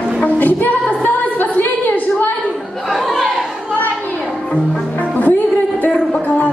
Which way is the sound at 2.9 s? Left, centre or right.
Centre.